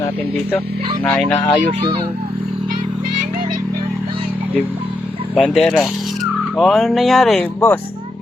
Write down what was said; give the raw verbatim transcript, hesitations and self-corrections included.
Natin dito na inaayos yung di- bandera. O, ano nangyari, boss?